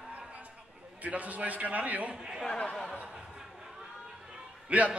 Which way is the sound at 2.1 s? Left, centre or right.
Centre.